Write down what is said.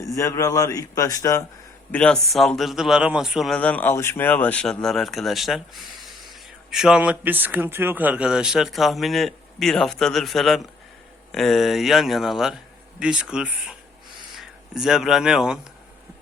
Zebralar ilk başta biraz saldırdılar ama sonradan alışmaya başladılar arkadaşlar. Şu anlık bir sıkıntı yok arkadaşlar. Tahmini bir haftadır falan yan yanalar. Diskus, Zebra Neon.